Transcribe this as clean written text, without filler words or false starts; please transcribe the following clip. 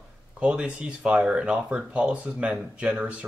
called a ceasefire and offered Paulus's men generous